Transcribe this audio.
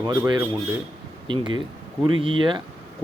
மறுபெயரும் உண்டு. இங்கு குறுகிய.